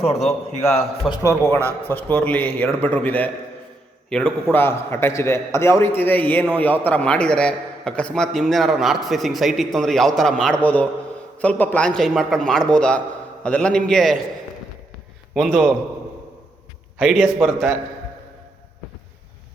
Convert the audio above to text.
ಫ್ಲೋರ್ದು. ಈಗ ಫಸ್ಟ್ ಫ್ಲೋರ್ಗೆ ಹೋಗೋಣ. ಫಸ್ಟ್ ಫ್ಲೋರ್ಲಿ ಎರಡು ಬೆಡ್ರೂಮ್ ಇದೆ, ಎರಡಕ್ಕೂ ಕೂಡ ಅಟ್ಯಾಚ್ ಇದೆ. ಅದು ಯಾವ ರೀತಿ ಇದೆ, ಏನು, ಯಾವ ಥರ ಮಾಡಿದ್ದಾರೆ, ಅಕಸ್ಮಾತ್ ನಿಮ್ದೇನಾರು north facing site ಇತ್ತು ಅಂದರೆ ಯಾವ ಥರ ಮಾಡ್ಬೋದು, ಸ್ವಲ್ಪ ಪ್ಲ್ಯಾನ್ ಚೇಂಜ್ ಮಾಡ್ಕೊಂಡು ಮಾಡ್ಬೋದಾ, ಅದೆಲ್ಲ ನಿಮಗೆ ಒಂದು ಐಡಿಯಾಸ್ ಬರುತ್ತೆ.